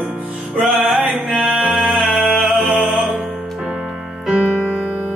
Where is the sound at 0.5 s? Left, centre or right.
Right.